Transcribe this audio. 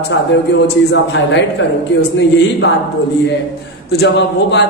चाहते हो कि वो चीज़ आप हाईलाइट करो कि उसने यही बात बोली है, तो जब आप वो बात